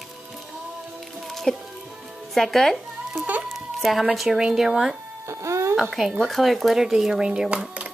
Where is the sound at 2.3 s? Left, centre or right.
Centre.